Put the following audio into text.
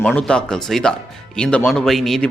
மனு தாக்கல் செய்தார். இந்த மனுவை நீதிபதி